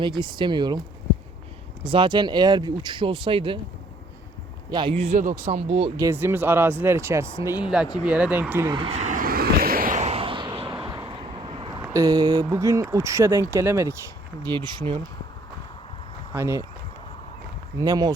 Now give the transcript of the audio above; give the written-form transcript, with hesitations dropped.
İstemiyorum. Zaten eğer bir uçuş olsaydı ya %90 bu gezdiğimiz araziler içerisinde illaki bir yere denk gelirdik. Bugün uçuşa denk gelemedik diye düşünüyorum. Hani nem.